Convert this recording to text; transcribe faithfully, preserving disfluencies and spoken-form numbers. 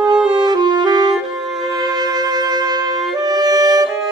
(no speech)